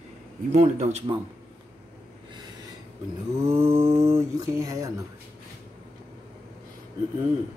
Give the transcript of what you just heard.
You want it, don't you, mama? But no, you can't have none. Mm-mm.